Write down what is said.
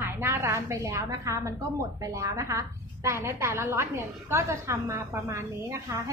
ายหน้าร้านไปแล้วนะคะ มันก็หมดไปแล้วนะคะ แต่ในแต่ละล็อตเนี่ยก็จะทำมาประมาณนี้นะคะ